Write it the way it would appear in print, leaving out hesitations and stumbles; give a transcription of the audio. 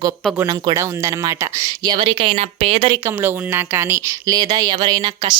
గొప్ప గుణం కూడా ఉందన్నమాట. ఎవరికైనా పేదరికంలో ఉన్నా కానీ లేదా ఎవరైనా కష్ట.